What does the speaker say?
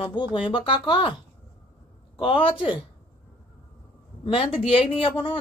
भूत वहीं बा काका कोच मैंने तो दिया ही नहीं अपनो।